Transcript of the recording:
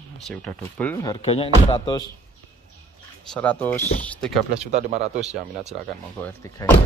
Masih udah double, harganya ini 113.500.000 ya, minat silakan monggo Ertiga ini.